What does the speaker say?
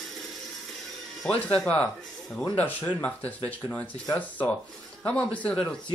Volltreffer! Wunderschön macht der Zwetschge 90 das. So, haben wir ein bisschen reduziert.